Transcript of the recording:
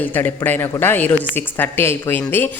వెళ్తాడు ఎప్పుడైనా కూడా. ఈరోజు 6:30 అయిపోయింది.